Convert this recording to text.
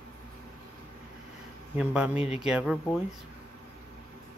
You gonna buy me together, boys?